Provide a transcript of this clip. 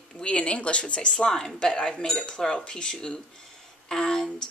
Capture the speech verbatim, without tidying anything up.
We in English would say slime, but I've made it plural, pishu'u. And